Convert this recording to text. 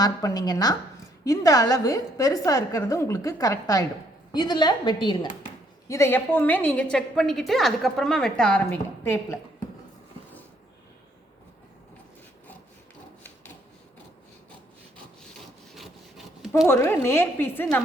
Mark பண்ணிங்கன்னா இந்த அளவு பெருசாக இருக்கிறது உங்களுக்கு கரெக்டாகிடும். இதில் வெட்டிடுங்க. இதை எப்போவுமே நீங்கள் செக் பண்ணிக்கிட்டு அதுக்கப்புறமா வெட்ட ஆரம்பிங்க டேப்பில். இப்போ ஒரு நேர் பீஸு.